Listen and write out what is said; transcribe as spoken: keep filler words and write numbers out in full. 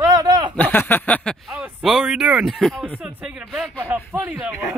Oh no! I was so, What were you doing? I was so taken aback by how funny that was.